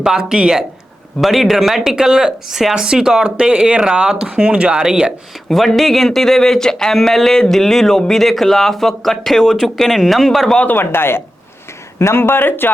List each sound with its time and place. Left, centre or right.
0.0 s speech: centre
1.2 s speech: centre
2.8 s speech: centre
4.3 s speech: right
5.5 s speech: centre
10.7 s speech: left